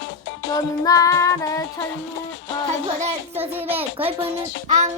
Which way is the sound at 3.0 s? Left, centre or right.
Right.